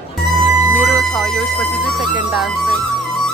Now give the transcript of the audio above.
मेरो छ यो, यसपछि चाहिँ सेकेन्ड डान्स चाहिँ।